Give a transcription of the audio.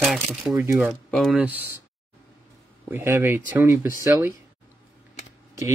Pack before we do our bonus. We have a Tony Boselli.